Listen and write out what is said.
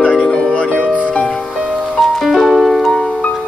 宴の終わりを告げる。